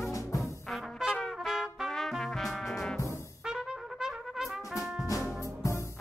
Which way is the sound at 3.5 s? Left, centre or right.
Centre.